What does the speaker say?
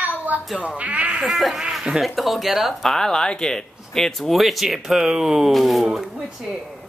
Dumb. Like the whole get up. I like it. It's Witchiepoo. Witchy.